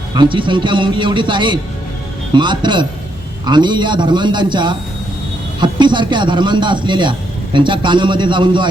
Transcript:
आमची संख्या मुंगी एवढीच आहे, मात्र आम्ही या धर्मांधांच्या हत्तीसारख्या धर्मांध असलेल्या त्यांच्या कानामध्ये जाऊन जो आहे.